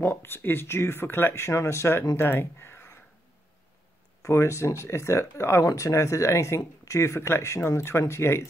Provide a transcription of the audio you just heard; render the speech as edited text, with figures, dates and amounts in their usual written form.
What is due for collection on a certain day. For instance, I want to know if there's anything due for collection on the 28th.